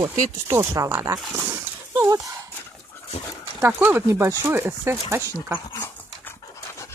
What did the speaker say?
Ты что жрала, да? Ну вот, такое вот небольшое эссе на щенка.